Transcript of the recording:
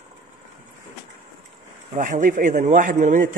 راح نضيف أيضا 1 من.